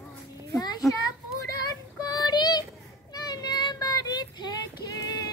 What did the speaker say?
আশা পূরণ করি নানা বাড়ি থেকে।